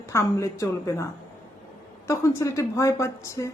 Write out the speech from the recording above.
থামলে চলবে না। তখন ছেলেটি ভয় পাচ্ছে।